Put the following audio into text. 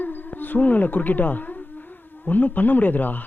சூழ்நிலை குறுக்கிட்டா ஒன்றும் பண்ண முடியாதுடா.